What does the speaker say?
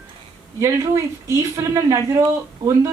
ಎಲ್ಲರೂ ಈ ಫಿಲ್ಮ್ನಲ್ಲಿ ನಡೆದಿರೋ ಒಂದೊಂದು.